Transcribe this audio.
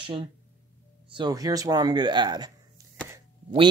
So here's what I'm going to add. We